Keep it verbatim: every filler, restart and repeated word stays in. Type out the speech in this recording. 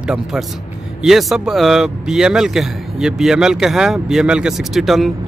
Dumpers. ये सब B M L के हैं, ये B M L के हैं, B M L के साठ टन।